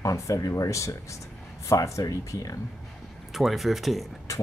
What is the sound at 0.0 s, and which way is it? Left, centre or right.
Speech, left.